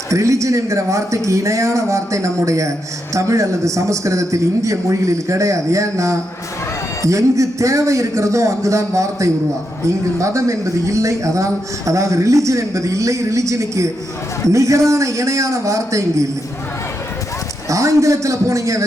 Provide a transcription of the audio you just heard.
Religion என்கிற வார்த்தைக்கு இணையான வார்த்தை நம்முடைய தமிழ் அல்லது சமஸ்கிருதத்தில் இந்திய மொழிகளில் கிடையாது. ஏன்னா எங்கு தேவை இருக்கிறதோ அங்குதான் வார்த்தை உருவாகும். இங்கு மதம் என்பது இல்லை, அதனால் அதாவது ரிலிஜன் என்பது இல்லை. ரிலிஜனுக்கு நிகரான இணையான வார்த்தை இங்கு இல்லை. ஆங்கிலத்தில் போனீங்க.